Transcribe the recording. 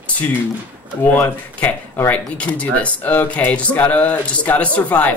2, 1. Okay, all right, we can do this. Okay, just gotta survive.